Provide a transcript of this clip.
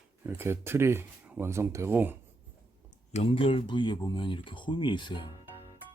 이렇게 틀이 완성되고 연결 부위에 보면 이렇게 홈이 있어요.